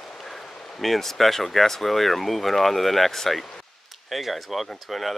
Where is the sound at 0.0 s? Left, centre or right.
Centre.